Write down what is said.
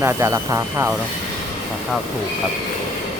น่าจะราคาข้าวเนาะราคาข้าวถูกครับ